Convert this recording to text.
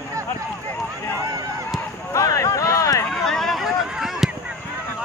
Time, time!